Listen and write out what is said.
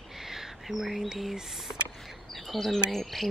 I'm wearing these, I call them my